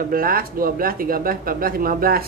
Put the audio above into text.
11, 12, 13, 14, 15.